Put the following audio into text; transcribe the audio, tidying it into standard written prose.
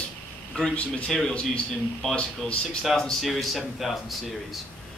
Groups of materials used in bicycles, 6000 series, 7000 series.